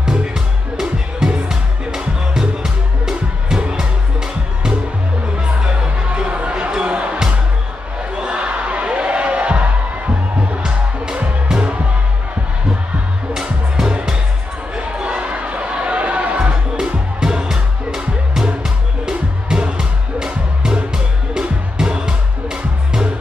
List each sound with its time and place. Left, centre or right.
0.0 s music: centre
5.6 s music: centre
13.3 s music: centre
14.8 s a sound: right
16.7 s music: centre